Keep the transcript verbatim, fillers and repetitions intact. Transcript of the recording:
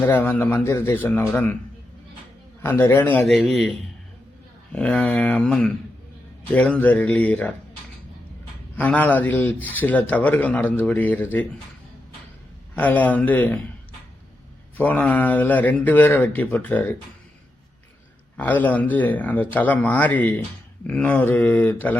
அந்த மந்திரத்தை சொன்னவுடன் அந்த ரேணுகாதேவி அம்மன் எழுந்தருளுகிறார். ஆனால் அதில் சில தவறுகள் நடந்து விடுகிறது. அதில் வந்து போன அதில் ரெண்டு பேரை வெட்டி போட்டுறாரு. அதில் வந்து அந்த தலை மாறி இன்னொரு தலை.